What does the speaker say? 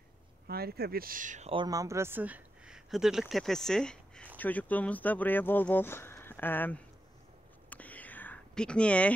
Harika bir orman burası. Hıdırlık Tepesi. Çocukluğumuzda buraya bol bol pikniğe,